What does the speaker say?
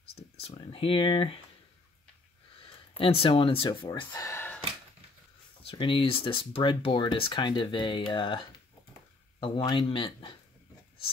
Stick this one in here, and so on and so forth. So we're going to use this breadboard as kind of a alignment.